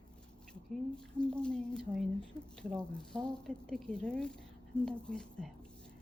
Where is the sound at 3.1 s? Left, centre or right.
Centre.